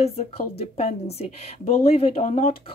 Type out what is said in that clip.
Physical dependency. Believe it or not,